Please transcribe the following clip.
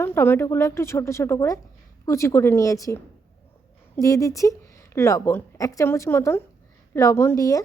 টমেটোগুলো একটু ছোট ছোট করে কুচি করে নিয়েছি। দিয়ে দিচ্ছি লবণ, 1 চামচ মতন লবণ দিয়ে।